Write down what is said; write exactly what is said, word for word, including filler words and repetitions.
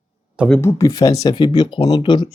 Tabii bu bir felsefi bir konudur.